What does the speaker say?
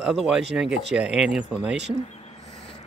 Otherwise you don't get your anti-inflammation.